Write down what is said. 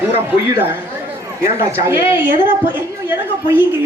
பூரா பொய்யுடா. ஏன்டா சாகு? ஏய், எதுல பொய்? ஐயோ, எதுங்க பொய்யுங்க?